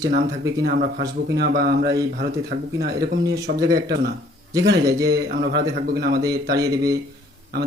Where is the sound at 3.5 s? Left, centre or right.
Right.